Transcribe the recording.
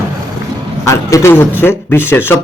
আর এটাই হচ্ছে বিশ্বের সব।